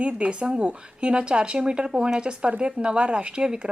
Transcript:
देसंगू हिनं 400 मीटर पोहण्याच्या स्पर्धेत नवा राष्ट्रीय विक्रम.